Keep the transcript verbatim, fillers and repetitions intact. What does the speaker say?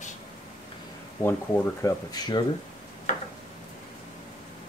One quarter cup of sugar.